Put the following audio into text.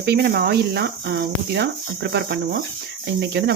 எப்பயுமே நம்ம ஆயில்லாம் ஊற்றி தான் ப்ரிப்பேர் பண்ணுவோம். இன்றைக்கி வந்து நம்ம